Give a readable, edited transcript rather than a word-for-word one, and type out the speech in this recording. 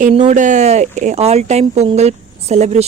என்னோட all time Pongal celebration.